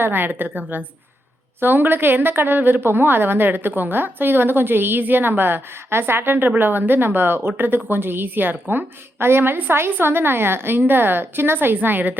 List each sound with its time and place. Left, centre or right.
0.0 s a woman's voice: right